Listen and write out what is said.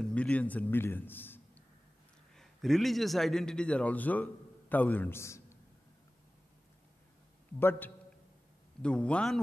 And millions and millions. Religious identities are also thousands. But the one